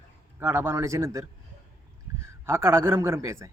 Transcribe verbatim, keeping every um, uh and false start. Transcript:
काढा बनवल्याच्या नंतर हा काढा गरम गरम प्यायचा आहे.